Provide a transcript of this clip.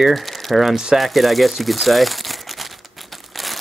Here, or unsack it, I guess you could say.